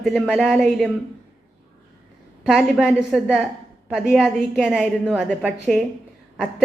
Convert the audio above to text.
മലാലയിലും താലിബാന്റെ ശ്രദ്ധ പതിയാതിരിക്കാനായിരുന്നു അത്. പക്ഷേ.